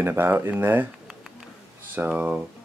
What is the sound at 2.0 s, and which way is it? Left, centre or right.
Speech, centre.